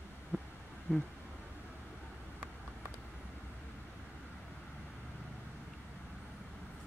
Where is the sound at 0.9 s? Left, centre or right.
Left.